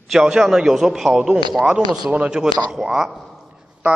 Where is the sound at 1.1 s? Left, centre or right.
Centre.